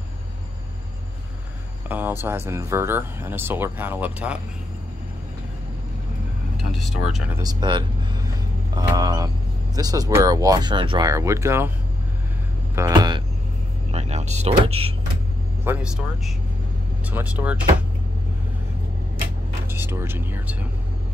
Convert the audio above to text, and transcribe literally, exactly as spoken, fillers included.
Uh, also has an inverter and a solar panel up top. Tons of storage under this bed. Um, this is where a washer and dryer would go, but right now it's storage. Plenty of storage. Too much storage. Just storage in here too.